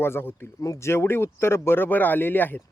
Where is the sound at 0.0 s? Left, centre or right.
Left.